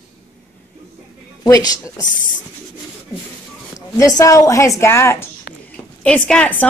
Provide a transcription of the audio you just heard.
Which the sole has got, it's got some.